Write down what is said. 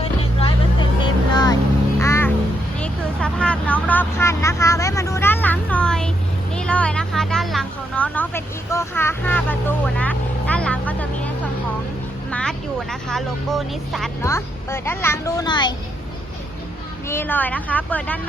100%เต็มเลย อ่ะ นี่คือสภาพน้องรอบคันนะคะ ไว้มาดูด้านหลังหน่อย นี่เลยนะคะ ด้านหลังของน้องน้องเป็นอีโก้คาร์5ประตูนะ ด้านหลังก็จะมีในส่วนของมาร์ทอยู่นะคะ โลโก้นิสสันเนาะ เปิดด้านหลังดูหน่อย นี่เลยนะคะ เปิดด้าน